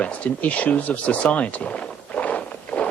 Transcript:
In issues of society.